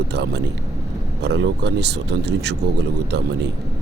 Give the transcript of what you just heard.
తామని, పరలోకాన్ని స్వతంత్రించుకోగలుగుతామని.